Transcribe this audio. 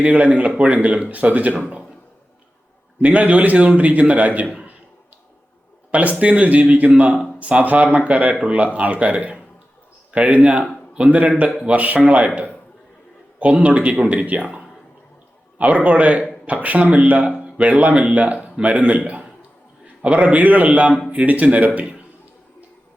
രീതികളെ നിങ്ങൾ എപ്പോഴെങ്കിലും ശ്രദ്ധിച്ചിട്ടുണ്ടോ? നിങ്ങൾ ജോലി ചെയ്തുകൊണ്ടിരിക്കുന്ന രാജ്യം പലസ്തീനിൽ ജീവിക്കുന്ന സാധാരണക്കാരായിട്ടുള്ള ആൾക്കാരെ കഴിഞ്ഞ 1-2 വർഷങ്ങളായിട്ട് കൊന്നൊടുക്കിക്കൊണ്ടിരിക്കുകയാണ്. അവർക്കവിടെ ഭക്ഷണമില്ല, വെള്ളമില്ല, മരുന്നില്ല. അവരുടെ വീടുകളെല്ലാം ഇടിച്ചു നിരത്തി.